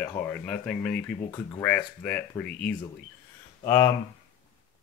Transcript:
Hard. And I think many people could grasp that pretty easily.